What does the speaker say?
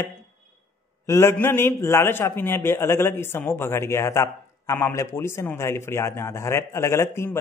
લગ્નની લાલચ આપીને બે અલગ અલગ ઈસમો ભગાડી ગયા હતા. આ મામલે પોલીસે નોંધાયેલી ફરિયાદના આધારે અલગ અલગ ટીમ.